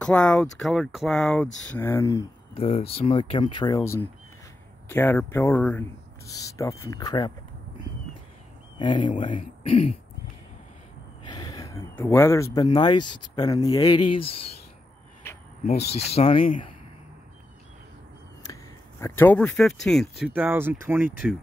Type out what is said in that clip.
clouds, colored clouds, and some of the chemtrails and caterpillar and stuff and crap. Anyway, the weather's been nice. It's been in the 80s, mostly sunny. October 15th, 2022.